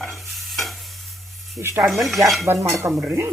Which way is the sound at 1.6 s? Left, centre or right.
Right.